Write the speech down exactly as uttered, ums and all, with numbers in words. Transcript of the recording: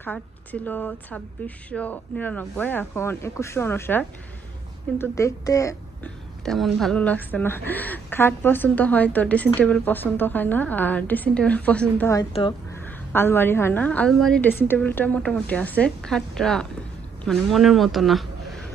খাট ছিল ছাব্বিশশো নিরানব্বই, এখন একুশশো উনষাট, কিন্তু দেখতে তেমন ভালো লাগছে না। খাট পছন্দ হয় তো ড্রেসিং টেবিল পছন্দ হয় না, আর ড্রেসিং টেবিল পছন্দ হয় তো আলমারি হয় না। আলমারি ড্রেসিং টেবিলটা মোটামুটি আছে, খাটটা মানে মনের মতো না।